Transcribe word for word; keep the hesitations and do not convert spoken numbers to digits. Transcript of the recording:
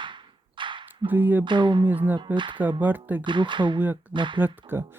Wyjebało mnie z napletka, Bartek ruchał jak napletka.